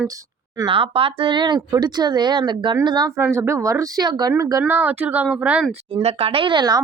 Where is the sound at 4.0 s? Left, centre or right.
Right.